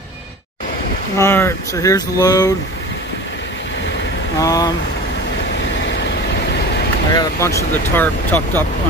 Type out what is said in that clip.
All right, so here's the load. I got a bunch of the tarp tucked up